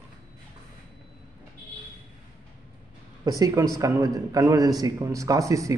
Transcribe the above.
இப்போ sequence convergence sequence, Cauchy.